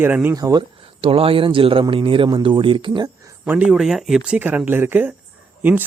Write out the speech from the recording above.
Running hour 900 சில்லரை மணி நேரம் வந்து ஓடி இருக்குங்க. வண்டியுடைய எஃப்சி கரண்ட்டில் இருக்குது.